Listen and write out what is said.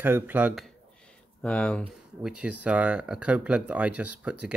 Coplug, which is a coplug that I just put together.